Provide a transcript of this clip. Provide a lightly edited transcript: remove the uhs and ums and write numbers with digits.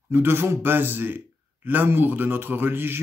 Nous devons baser l'amour de notre religion.